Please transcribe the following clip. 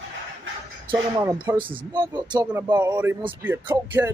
Talking about a person's mother, talking about, oh, they must be a cokehead.